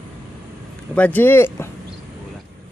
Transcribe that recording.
Pak Haji.